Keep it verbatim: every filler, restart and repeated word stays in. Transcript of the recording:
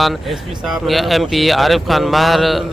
M P Arif Khan Mahar.